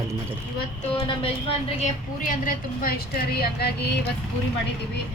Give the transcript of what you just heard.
ಇವತ್ತು ನಮ್ಮ ಯಜಮಾನ್ರಿಗೆ ಪೂರಿ ಅಂದ್ರೆ ತುಂಬಾ ಇಷ್ಟ ರೀ. ಹಂಗಾಗಿ ಇವತ್ತು ಪೂರಿ ಮಾಡಿದೀವಿ.